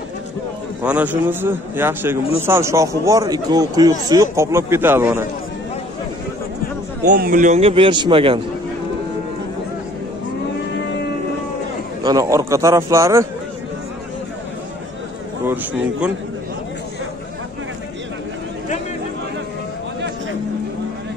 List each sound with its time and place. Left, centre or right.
0.8 s a man's voice: centre
7.1 s a man's voice: right
12.0 s a man's voice: centre
15.4 s a man's voice: centre